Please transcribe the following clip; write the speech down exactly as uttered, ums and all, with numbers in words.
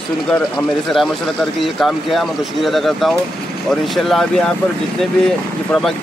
सुनकर हम मेरे से राय मशवरा करके ये काम किया, मैं उनका शुक्रिया अदा करता हूँ। और इंशाअल्लाह अभी यहाँ पर जितने भी ये प्रभाग।